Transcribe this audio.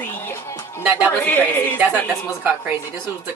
No, that wasn't crazy. That wasn't called crazy. This was the